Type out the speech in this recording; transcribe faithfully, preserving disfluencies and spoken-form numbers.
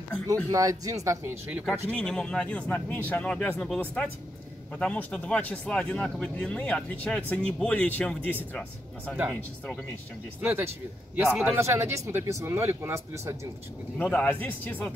Ну, на один знак меньше или больше, чем на Как минимум один. на один знак меньше оно обязано было стать, потому что два числа одинаковой длины отличаются не более чем в десять раз. На самом деле Да. меньше, строго меньше, чем в десять раз. Ну, это очевидно. Если мы Да, а... домножаем на десять, мы дописываем нолик, у нас плюс один к длине. Ну да, а здесь числа